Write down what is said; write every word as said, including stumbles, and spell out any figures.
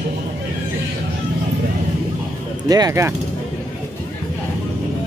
দে কাকা।